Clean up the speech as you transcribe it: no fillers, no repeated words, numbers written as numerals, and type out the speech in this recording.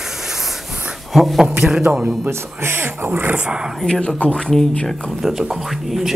Opierdoliłby coś, kurwa. Idzie do kuchni, idzie, kurde, do kuchni, idzie.